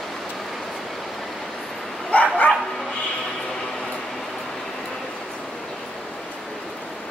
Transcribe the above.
(no speech)